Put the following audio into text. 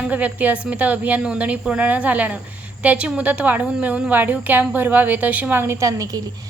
व्यक्ती अस्मिता अभियान नोंदणी पूर्ण न झाल्यानं त्याची मुदत वाढवून मिळून वाढीव कॅम्प भरवावेत, अशी मागणी त्यांनी केली.